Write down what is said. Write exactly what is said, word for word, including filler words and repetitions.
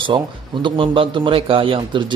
Untuk membantu mereka yang terjejas.